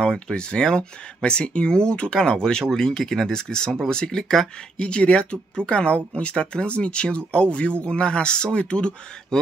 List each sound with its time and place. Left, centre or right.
0.3 s speech: left